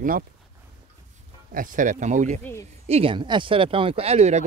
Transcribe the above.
Nap. Ezt szeretem, úgy. Igen, ezt szeretem, amikor előre.